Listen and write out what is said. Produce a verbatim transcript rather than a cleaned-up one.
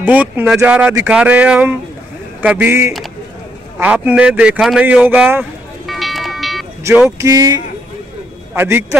अद्भुत नज़ारा दिखा रहे हैं हम, कभी आपने देखा नहीं होगा, जो कि अधिकतर।